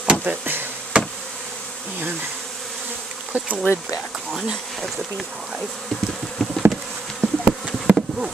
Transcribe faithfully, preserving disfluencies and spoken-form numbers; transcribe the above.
Bump it and put the lid back on of the beehive. Ooh.